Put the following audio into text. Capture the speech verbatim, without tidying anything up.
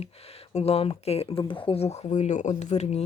уламки, вибухову хвилю одверніть.